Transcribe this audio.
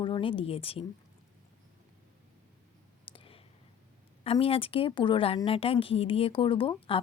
ফোড়নে দিয়েছি। আমি আজকে পুরো রান্নাটা ঘি দিয়ে করব।